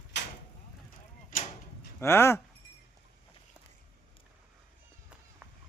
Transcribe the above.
Ha?